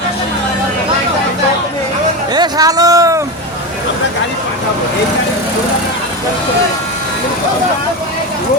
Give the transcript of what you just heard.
এ শালম। আমরা গাড়ি পাঠাবো, এই গাড়ি।